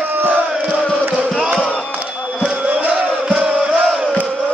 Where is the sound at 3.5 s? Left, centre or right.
Right.